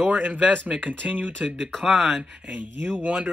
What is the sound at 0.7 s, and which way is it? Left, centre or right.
Speech, right.